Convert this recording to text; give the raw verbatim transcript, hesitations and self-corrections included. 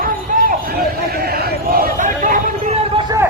তারেক রহমান বীরের বসে।